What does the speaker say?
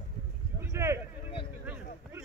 Brže!